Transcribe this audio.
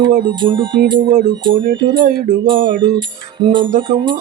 వాడు గుండు ప్రియుడు వాడు కోనేటి రాయుడు వాడు. నందకంలో.